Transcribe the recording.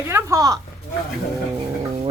อยู่น้ำพ่อ โอ้